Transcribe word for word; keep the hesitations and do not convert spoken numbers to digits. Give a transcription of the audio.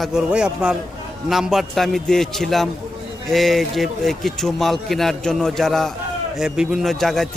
সাগর ভাই, আপনার নাম্বারটা আমি দিয়েছিলাম যে কিছু মাল কেনার জন্য যারা বিভিন্ন জায়গায়।